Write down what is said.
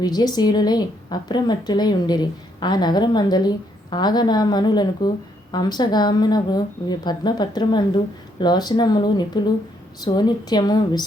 విజయశీలులై అప్రమత్తులై ఉండిరి. ఆ నగరమందలి ఆగనామనులకు అంశగామినగు పద్మపత్రమందు లోచనములు నిపులు శోణితము.